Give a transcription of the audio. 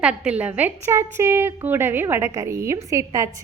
தட்டில் வச்சாச்சு. கூடவே வடைக்கறியையும் சேர்த்தாச்சு.